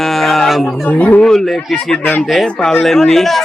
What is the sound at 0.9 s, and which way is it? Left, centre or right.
Speech, left.